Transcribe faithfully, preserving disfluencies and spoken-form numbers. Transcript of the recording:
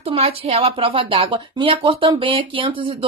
Mate real à prova d'água. Minha cor também é quinhentos e dois.